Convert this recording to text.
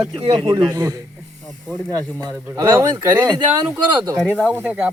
ફોડી નાખ્યું મારે. હવે હું કરી જવાનું કરો તો. કરી આવું છે કે.